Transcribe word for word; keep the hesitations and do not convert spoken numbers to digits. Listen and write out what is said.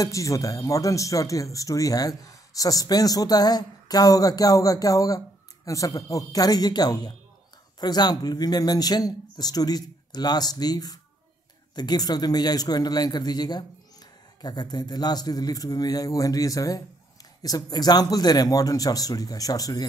चीज़ होता है। Modern short story है, सस्पेंस होता है, क्या होगा क्या होगा क्या होगा, एंड सब क्या रे ये क्या हो गया। For example we may mention the story The Last Leaf, The Gift of the Magi, इसको अंडरलाइन कर दीजिएगा। क्या कहते हैं, The Last Leaf, The Gift of the Magi, O Henry, ये सब है। ये सब एग्जाम्पल दे रहे हैं modern short story का, शॉर्ट स्टोरी का।